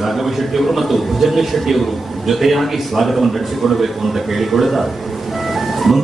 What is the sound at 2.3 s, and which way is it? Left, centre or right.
A man's voice, centre.